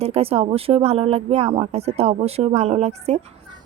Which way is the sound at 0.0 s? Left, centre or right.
Right.